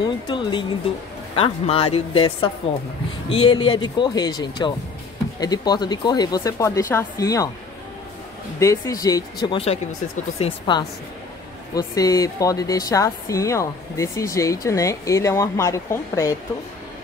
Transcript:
Muito lindo armário dessa forma. E ele é de correr, gente, ó. É de porta de correr. Você pode deixar assim, ó. Desse jeito. Deixa eu mostrar aqui pra vocês que eu tô sem espaço. Você pode deixar assim, ó. Desse jeito, né? Ele é um armário completo.